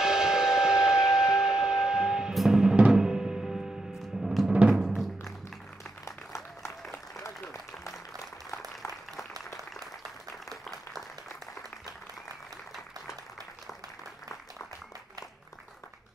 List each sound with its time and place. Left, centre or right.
0.0 s steam whistle: centre
2.7 s music: centre
4.5 s music: centre
6.0 s applause: left